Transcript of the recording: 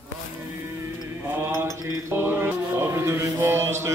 Аминь. Паки. О пред Господу.